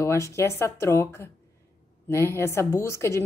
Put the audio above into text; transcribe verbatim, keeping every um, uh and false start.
Eu acho que essa troca, né, essa busca de